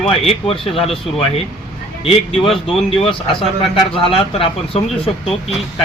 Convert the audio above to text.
किंवा एक वर्ष झालं सुरू आहे. एक दिवस, 2 दिवस असा प्रकार झाला तर आपण समजू शकतो की.